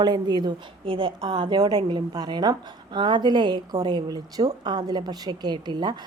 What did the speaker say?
എന്ത് ചെയ്തു, ഇത് ആദിയോടെങ്കിലും പറയണം. ആദിലയെ കുറേ വിളിച്ചു, ആദില പക്ഷേ കേട്ടില്ല.